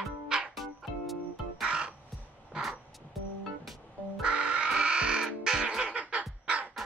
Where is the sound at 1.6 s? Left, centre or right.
Right.